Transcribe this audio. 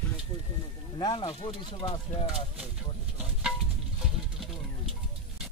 না না, পরিষেবা আছে, আছে পরিষেবা।